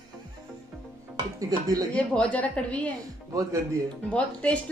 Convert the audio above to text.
कितनी गंदी लगी। ये बहुत ज्यादा कड़वी है, बहुत गंदी है, बहुत टेस्ट।